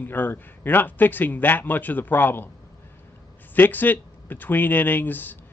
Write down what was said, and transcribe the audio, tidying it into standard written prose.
Or you're not fixing that much of the problem. Fix it between innings.